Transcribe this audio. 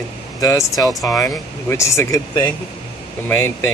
It does tell time, which is a good thing. The main thing.